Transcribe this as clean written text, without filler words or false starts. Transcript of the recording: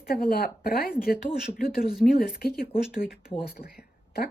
Виставила прайс для того, щоб люди розуміли, скільки коштують послуги. Так?